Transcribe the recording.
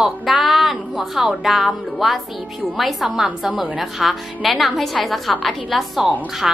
อกด้าน หัวเข่าดำหรือว่าสีผิวไม่สม่ำเสมอนะคะ แนะนำให้ใช้สครับอาทิตย์ละ 2 ครั้ง